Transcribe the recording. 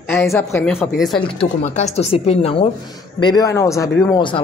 Eza première fois mpenza esali kitoko makasi, tosepeli nango. Bebe wana ozala bebe moko ozala.